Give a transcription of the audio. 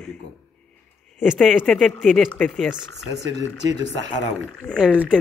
Este té tiene especias. Ça, c'est le thé de Saharaui. El té.